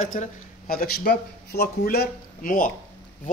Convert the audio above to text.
Hêtre هذاك شباب في la couleur noire.